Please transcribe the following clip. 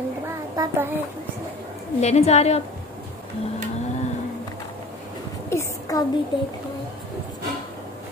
Bye bye. लेने जा रहे हो आप? इसका भी देखना है।